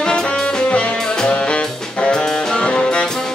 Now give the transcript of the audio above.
(no speech)